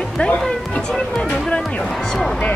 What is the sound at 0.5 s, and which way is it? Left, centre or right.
Speech, centre.